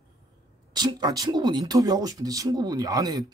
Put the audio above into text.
친구분 인터뷰 하고 싶은데 친구분이 안에.